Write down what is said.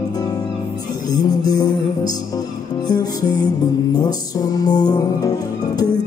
Valeu-me Deus, é o fim do nosso amor.